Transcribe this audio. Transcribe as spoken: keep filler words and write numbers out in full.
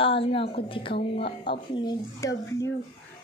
आज मैं आपको दिखाऊंगा अपने डब्ल्यू।